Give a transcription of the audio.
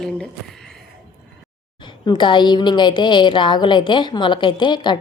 ఇంకా ఈవినింగ్ అయితే రాగులు అయితే మొలకైతే.